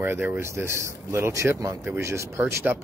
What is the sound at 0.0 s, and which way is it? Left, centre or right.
A man's voice, right.